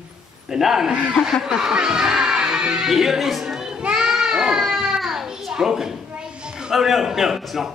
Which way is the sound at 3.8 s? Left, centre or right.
Right.